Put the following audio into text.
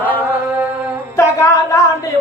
తగారాన్ని.